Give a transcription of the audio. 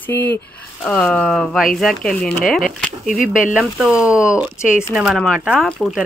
వైజాగ్కి వెళ్ళిండే. ఇవి బెల్లంతో చేసినవన్నమాట. పూత.